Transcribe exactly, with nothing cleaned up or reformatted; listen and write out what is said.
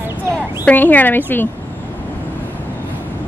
Bring it here, let me see.